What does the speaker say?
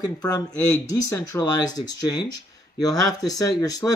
From a decentralized exchange. You'll have to set your